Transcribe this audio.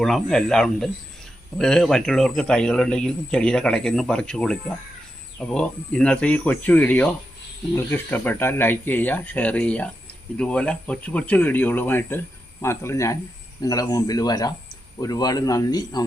ഗുണം എല്ലാം ഉണ്ട്. അപ്പോൾ മറ്റുള്ളവർക്ക് തൈകളുണ്ടെങ്കിൽ ചെടിയുടെ കടയ്ക്ക് നിന്ന് പറിച്ചു കൊടുക്കുക. അപ്പോൾ ഇന്നത്തെ ഈ കൊച്ചു വീഡിയോ നിങ്ങൾക്ക് ഇഷ്ടപ്പെട്ടാൽ ലൈക്ക് ചെയ്യുക, ഷെയർ ചെയ്യുക. ഇതുപോലെ കൊച്ചു കൊച്ചു വീഡിയോകളുമായിട്ട് മാത്രം ഞാൻ നിങ്ങളുടെ മുമ്പിൽ വരാം. ഒരുപാട് നന്ദി.